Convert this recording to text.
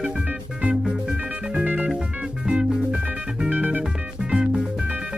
(no speech)